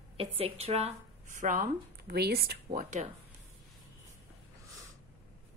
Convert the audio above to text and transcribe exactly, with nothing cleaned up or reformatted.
et cetera from wastewater.